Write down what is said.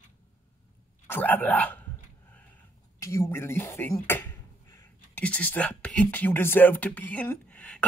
Traveler, do you really think this is the pit you deserve to be in?